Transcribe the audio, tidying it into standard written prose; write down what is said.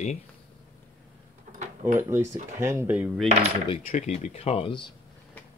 Or at least it can be reasonably tricky, because